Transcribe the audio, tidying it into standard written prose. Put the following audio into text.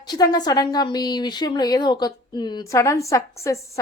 ఖచ్చితంగా సడన్గా మీ విషయంలో ఏదో ఒక సడన్ సక్సెస్.